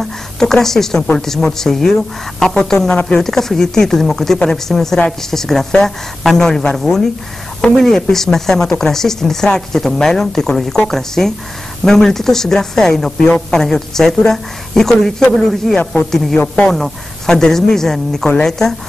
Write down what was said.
Το κρασί στον πολιτισμό της Αιγείρου από τον αναπληρωτή καθηγητή του Δημοκριτείου Πανεπιστημίου Θράκης και συγγραφέα Μανώλη Βαρβούνη. Ομιλία επίσης με θέμα το κρασί στην Θράκη και το μέλλον, το οικολογικό κρασί, με ομιλητή τον συγγραφέα οινοποιό Παναγιώτη Τσέτουρα, η οικολογική αμπελουργία από την Γεωπόνο Φαντερσμίζεν Νικολέτα,